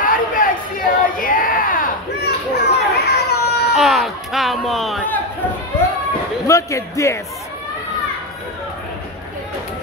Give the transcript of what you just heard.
Body bag, Sierra, yeah! Oh, come on. Look at this.